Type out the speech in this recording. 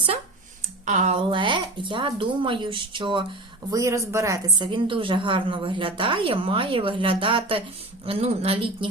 Але я думаю, що ви розберетеся. Він дуже гарно виглядає, має виглядати, ну, на літніх.